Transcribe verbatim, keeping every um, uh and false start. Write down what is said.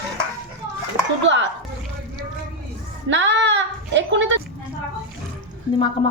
শুধু আ- না, এক্ষুনি তো মাখা।